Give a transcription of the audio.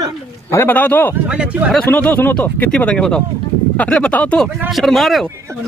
अरे बताओ तो, अरे सुनो तो, सुनो तो, कितनी पतंग है बताओ। अरे बताओ तो, शर्मा रहे हो।